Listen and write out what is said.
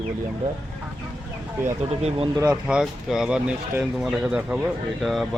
বলি আমরা। তো এতটুকুই বন্ধুরা থাক, আবার নেক্সট টাইম তোমাদেরকে দেখাবো। এটা।